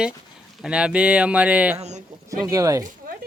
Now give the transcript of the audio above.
અને આ બે અમારે શું કહેવાય?